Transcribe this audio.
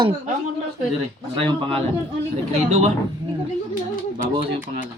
Dire, nara yung pangalan. Recredo ba? Babaw yung pangalan.